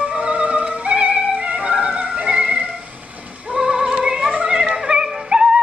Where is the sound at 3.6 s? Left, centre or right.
Right.